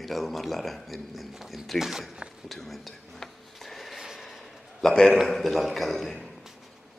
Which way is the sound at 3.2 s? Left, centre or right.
Centre.